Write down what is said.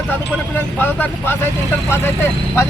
చదువుకునే పిల్లలకి 10వ తరగతి పాస్ అయితే, ఇంటర్ పాస్ అయితే 10.